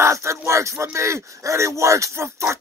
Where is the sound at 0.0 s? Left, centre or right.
Right.